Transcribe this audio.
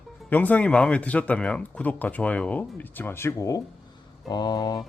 영상이 마음에 드셨다면 구독과 좋아요 잊지 마시고.